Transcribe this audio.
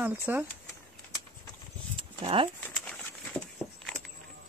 Alltså. Där.